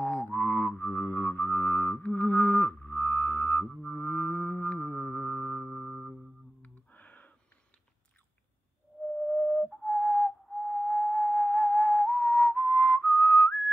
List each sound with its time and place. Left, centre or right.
0.0 s music: left
5.7 s music: centre
6.6 s a sound: left
9.4 s whistle: left
10.5 s whistling: left